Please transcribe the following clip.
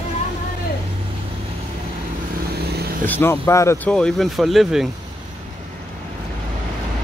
It's not bad at all, even for living.